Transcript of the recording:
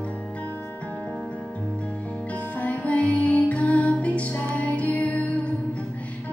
If I wake up beside you.